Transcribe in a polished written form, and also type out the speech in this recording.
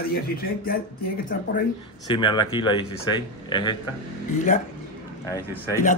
16 tiene que estar por ahí. Sí, mira aquí, la 16 es esta. Y la 16.